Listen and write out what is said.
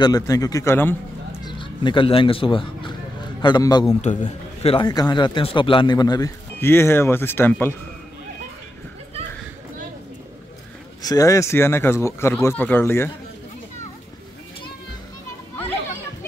कर लेते हैं क्योंकि कल हम निकल जाएंगे सुबह हडम्बा घूमते हुए, फिर आगे कहाँ जाते हैं उसका प्लान नहीं बना अभी। ये है वशिष्ठ टेम्पल। सिया ने खरगोश पकड़ लिया।